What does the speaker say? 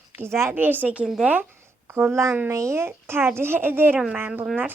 Güzel bir şekilde kullanmayı tercih ederim ben. Bunlar.